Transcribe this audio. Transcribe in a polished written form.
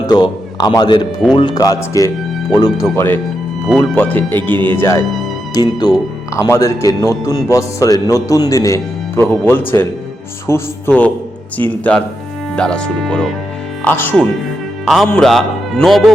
তো আমাদের ভুল কাজকে প্রলুব্ধ করে, ভুল পথে এগিয়ে নিয়ে যায়। কিন্তু আমাদেরকে নতুন বৎসরে নতুন দিনে প্রভু বলছেন, সুস্থ চিন্তার দ্বারা শুরু করো। আসুন আমরা নব।